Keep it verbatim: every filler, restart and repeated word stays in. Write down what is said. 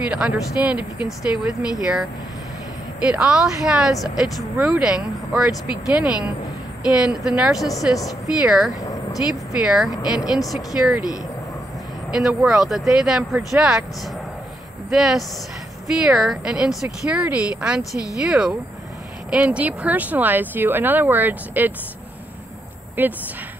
You to understand, if you can stay with me here. It all has its rooting or its beginning in the narcissist's fear, deep fear and insecurity in the world, that they then project this fear and insecurity onto you and depersonalize you. In other words, it's it's